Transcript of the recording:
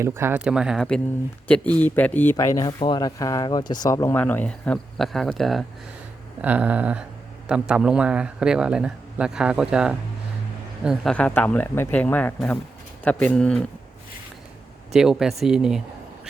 ลูกค้าก็จะมาหาเป็น 7E 8E ไปนะครับ เพราะว่าราคาก็จะ soft ลงมาหน่อยนะครับ ราคาก็จะ ต่ำๆลงมาเขาเรียกว่าอะไรนะ ราคาก็จะ ราคาต่ำแหละไม่แพงมากนะครับ ถ้าเป็น JO8C นี่